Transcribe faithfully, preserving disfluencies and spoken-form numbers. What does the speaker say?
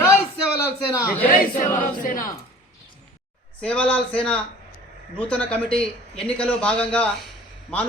జై సేవాలాల్ సేన. జై సేవాలాల్ సేన. సేవాలాల్ సేన నూతన కమిటీ ఎన్నికలో భాగంగా మాను.